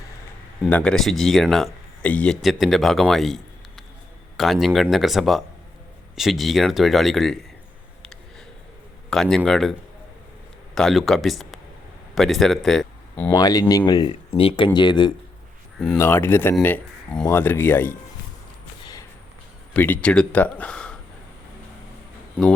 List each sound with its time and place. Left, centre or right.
0.6 s speech: centre
9.0 s speech: centre
10.8 s speech: centre
13.3 s speech: centre
15.8 s speech: centre
18.8 s a sound: centre
19.7 s speech: centre